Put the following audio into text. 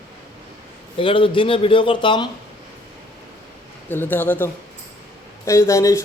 এখানে তো দিনে ভিডিও করতাম তাহলে দেখা যায় তো। এই দেখেন এই।